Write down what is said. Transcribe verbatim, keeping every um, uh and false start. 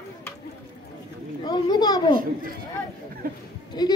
Oh, muko.